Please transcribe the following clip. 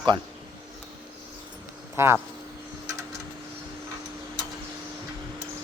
ก่อน ทาบ